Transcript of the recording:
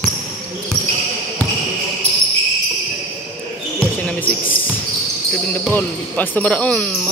Jersey number 6. Dribbling the ball. Pass to Maraon.